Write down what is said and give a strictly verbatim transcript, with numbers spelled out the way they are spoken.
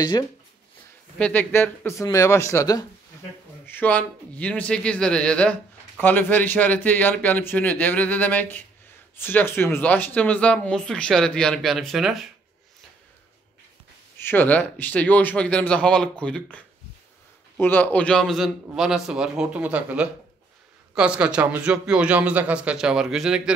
Petekler ısınmaya başladı. Şu an yirmi sekiz derecede kalorifer işareti yanıp yanıp sönüyor. Devrede demek. Sıcak suyumuzu açtığımızda musluk işareti yanıp yanıp söner. Şöyle işte yoğuş makinelerimize havalık koyduk. Burada ocağımızın vanası var. Hortumu takılı. Gaz kaçağımız yok. Bir ocağımızda gaz kaçağı var. Gözenekler.